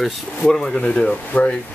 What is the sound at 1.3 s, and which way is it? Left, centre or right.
Speech, left.